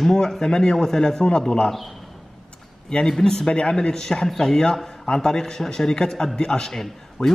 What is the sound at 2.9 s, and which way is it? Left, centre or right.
Speech, left.